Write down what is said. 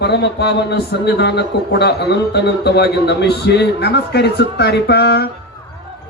ಪರಮ ಪಾವನ ಸನ್ನಿಧಾನಕ್ಕೂ ಕೂಡ ಅನಂತನಂತವಾಗಿ ನಮಿಸಿ ನಮಸ್ಕರಿಸುತ್ತಾರಿಪ.